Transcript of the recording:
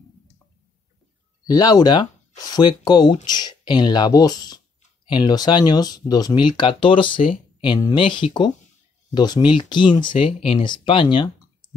Laura fue coach en La Voz en los años 2014 en México, 2015 en España,